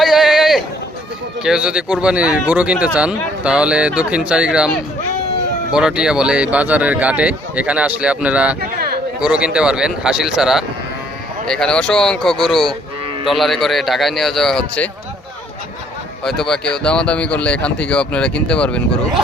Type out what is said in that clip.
কেউ যদি কোরবানির গরু কিনতে চান তাহলে দক্ষিণ চারিগ্রাম বড়টিয়া বলে এই বাজারের ঘাটে এখানে আসলে আপনারা গরু কিনতে পারবেন হাসিল ছাড়া। এখানে অসংখ্য গরু ট্রলারে করে ঢাকায় নিয়ে যাওয়া হচ্ছে। হয়তোবা কেউ দামাদামি করলে এখান থেকেও আপনারা কিনতে পারবেন গরু।